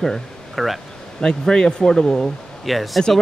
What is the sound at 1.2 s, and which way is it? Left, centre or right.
Speech, centre.